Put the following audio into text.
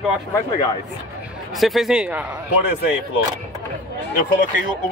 Eu acho mais legais. Você fez em... Por exemplo, eu coloquei o